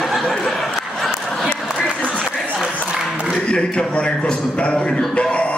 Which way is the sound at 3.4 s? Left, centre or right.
Centre.